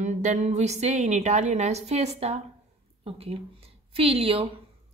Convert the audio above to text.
Then we say in Italian as festa. Okay. Figlio.